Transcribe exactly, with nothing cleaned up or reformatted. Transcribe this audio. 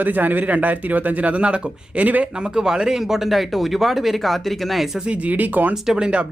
ജാനുവരി രണ്ടായിരത്തി ഇരുപത്തഞ്ചിന് അത് നടക്കും. എനിവേ, നമുക്ക് വളരെ ഇമ്പോർട്ടന്റ് ആയിട്ട് ഒരുപാട് പേര് കാത്തിരിക്കുന്ന S S C G D കോൺസ്റ്റബിളിന്റെ.